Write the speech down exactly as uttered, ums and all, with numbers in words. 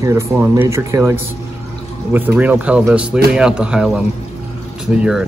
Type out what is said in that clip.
Here to form a major calyx with the renal pelvis leading out the hilum to the ureter.